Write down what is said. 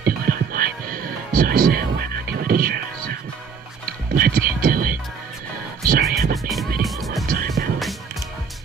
Do it online. So I said, why not give it a try? So let's get to it. Sorry I haven't made a video in a long time, by the way.